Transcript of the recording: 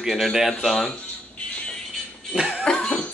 Getting her dance on.